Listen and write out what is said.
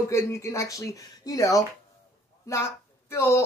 good and you can actually, you know, not feel